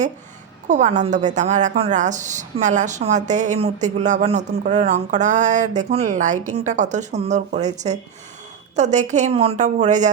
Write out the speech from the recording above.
খুব আনন্দ পেতাম। আর এখন রাস মেলার সময়তে এই মূর্তিগুলো আবার নতুন করে রং করা হয়। দেখুন লাইটিংটা কত সুন্দর করেছে, তো দেখেই মনটা ভরে যায়।